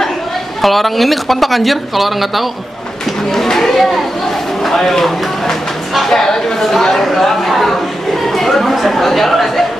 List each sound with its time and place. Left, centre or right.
0.6 s speech: centre